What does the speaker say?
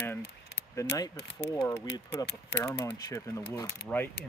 And the night before, we had put up a pheromone chip in the woods right in